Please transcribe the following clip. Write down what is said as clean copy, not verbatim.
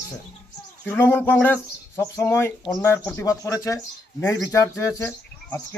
তৃণমূল কংগ্রেস সবসময় অন্যায়ের প্রতিবাদ করেছে, ন্যায় বিচার চেয়েছে। আজকে।